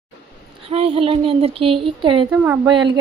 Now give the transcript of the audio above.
Hi hello అండి అందరికీ. ఇక్కడైతే మా అబ్బాయి.